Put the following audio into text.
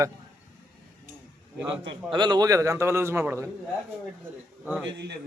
ಅವೆಲ್ಲ ಹೋಗ್ಯದ, ಅಂಥವೆಲ್ಲ ಯೂಸ್ ಮಾಡಬಾರ್ದು.